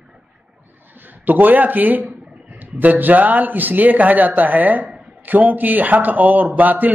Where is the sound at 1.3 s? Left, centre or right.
Right.